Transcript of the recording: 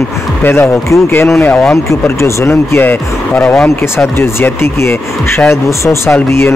पैदा हो, क्योंकि इन्होंने आवाम के ऊपर जो जुल्म किया है और आवाम के साथ जो ज़्यादती की है, शायद वो 100 साल भी ये।